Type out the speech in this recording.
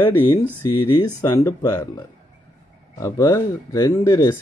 In series and parallel. அப்போ ரெண்டு.